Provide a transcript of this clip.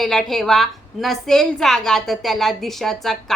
ठेवा. नसेल जागा तर त्याला दिशाचा.